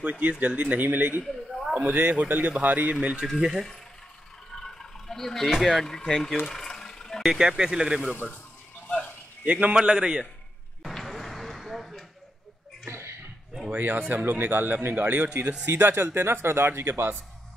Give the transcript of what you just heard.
कोई चीज़ जल्दी नहीं मिलेगी और मुझे होटल के बाहर ही मिल चुकी है। ठीक है aunty, thank you. ये कैप कैसी लग रही है मेरे ऊपर? एक नंबर लग रही है। वही यहाँ से हम लोग निकाल लें अपनी गाड़ी और चीज़ें, सीधा चलते हैं ना सरदार जी के पास।